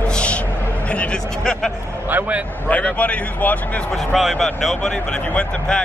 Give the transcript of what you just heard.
And you just I went right Everybody who's watching this, which is probably about nobody, but if you went to PAX,